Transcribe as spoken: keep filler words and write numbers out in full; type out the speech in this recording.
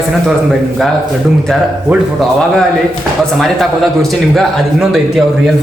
ತೋರಿಸ್ತೀನಿ ಬರ್ರಿ ನಿಮ್ಗೆ ಲಡ್ಡು ಮುತ್ಯಾರ ಓಲ್ಡ್ ಫೋಟೋ. ಅವಾಗ ಅಲ್ಲಿ ಅವ್ರ ಸಮಾಧಿ ತಾಕ ಹೋದಾಗ ತೋರಿಸಿ ನಿಮ್ಗೆ. ಅದು ಇನ್ನೊಂದು ಐತಿ ಅವ್ರ ರಿಯಲ್.